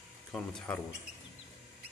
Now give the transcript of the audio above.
كان متحرور.